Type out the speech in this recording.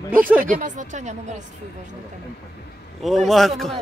Dlaczego? To nie ma znaczenia, numer jest twój ważny ten. O matko.